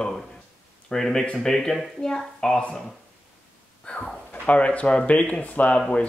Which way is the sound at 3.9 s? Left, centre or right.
Left.